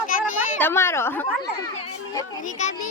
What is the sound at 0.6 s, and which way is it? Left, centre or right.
Speech, centre.